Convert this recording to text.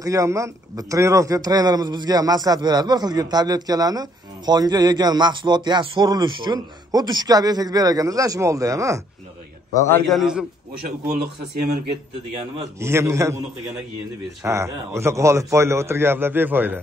Qilganman. Тренировка trenerimiz bizga ham maslahat beradi, bir xil tabletkalarni qonga yegan mahsulot yaxshi so'rilishi uchun xuddi shu kabi effekt berar ekan shu molda ham, ha. Shunaqa ekan. Va organizm O'sha ukolni qilsa semirib ketdi degani emas. Bu Yemni uni qilgandan keyin yemni berish kerak. Uni qolib poylab o'tirgan bilan befoyda.